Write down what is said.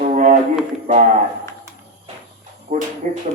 ตัว20 บาท คุณพิศ